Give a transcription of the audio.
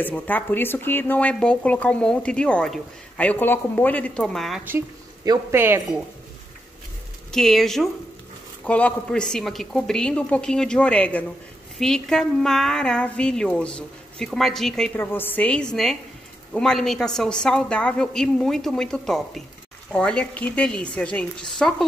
Tá? Por isso que não é bom colocar um monte de óleo. Aí eu coloco molho de tomate, eu pego queijo, coloco por cima aqui cobrindo um pouquinho de orégano. Fica maravilhoso. Fica uma dica aí pra vocês, né? Uma alimentação saudável e muito, muito top. Olha que delícia, gente. Só